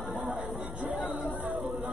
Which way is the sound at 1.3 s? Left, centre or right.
Right.